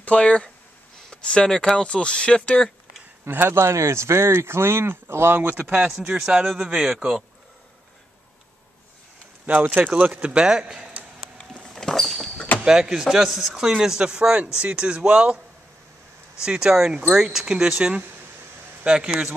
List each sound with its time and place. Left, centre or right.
0.0 s speech: left
3.3 s speech: right
3.5 s speech: right
6.5 s speech: centre
9.8 s speech: right
11.3 s vehicle: centre
12.6 s speech: centre
16.4 s speech: centre